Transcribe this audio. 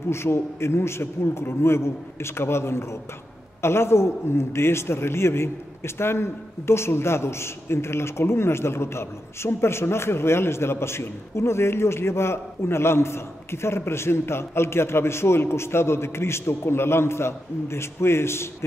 Puso en un sepulcro nuevo excavado en roca. Al lado de este relieve están dos soldados entre las columnas del retablo. Son personajes reales de la Pasión. Uno de ellos lleva una lanza, quizá representa al que atravesó el costado de Cristo con la lanza después de